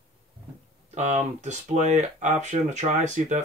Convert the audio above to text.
display option a try, see if that